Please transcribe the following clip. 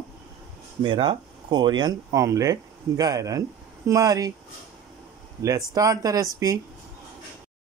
मेरा Korean omelette Gyeran Mari. Let's start the recipe.